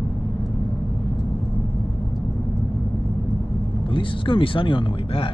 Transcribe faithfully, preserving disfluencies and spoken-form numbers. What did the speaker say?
At least it's gonna be sunny on the way back.